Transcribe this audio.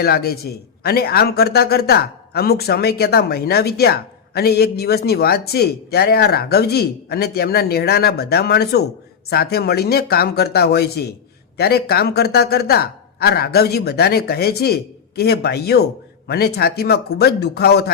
લાગે છે. અને આમ કરતાં કરતાં અમુક સમય કહેતા મહિના વીત્યા અને એક દિવસની વાત છે, ત્યારે આ રાઘવજી અને તેમના નેહડાના બધા માણસો સાથે મળીને કામ કરતા હોય છે. ત્યારે કામ કરતા કરતા આ રાઘવજી બધાને કહે છે કે હે ભાઈઓ, મને છાતીમાં ખૂબ જ દુખાવો થાય.